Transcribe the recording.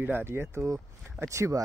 आ रही है, तो अच्छी बात।